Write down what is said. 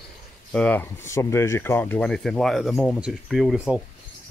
Some days you can't do anything. Like at the moment, it's beautiful.